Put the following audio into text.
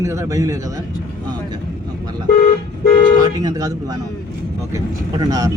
కదా, భయం లేదు కదా? ఓకే, పర్లా. స్టార్టింగ్ అంత కాదు, ఇప్పుడు బాగానే ఉంది. ఓకే, కొట్టండి.